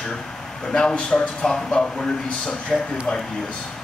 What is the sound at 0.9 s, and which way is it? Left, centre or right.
Speech, left.